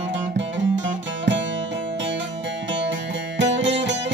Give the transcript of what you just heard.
(no speech)